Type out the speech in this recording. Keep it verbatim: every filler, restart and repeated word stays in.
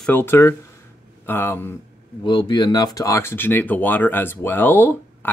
Filter um, will be enough to oxygenate the water as well.